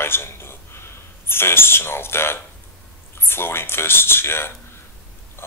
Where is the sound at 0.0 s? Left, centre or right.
Left.